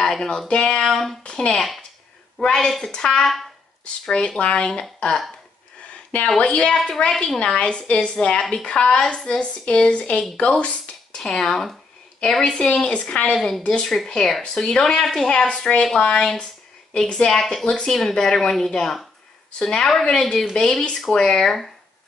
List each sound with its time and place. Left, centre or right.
0.0 s speech: centre
0.5 s a woman's voice: centre
4.4 s a woman's voice: left
4.6 s speech: centre
6.2 s a woman's voice: centre
13.3 s speech: centre
13.6 s a woman's voice: centre
13.8 s speech: centre
20.6 s a woman's voice: left
21.1 s speech: centre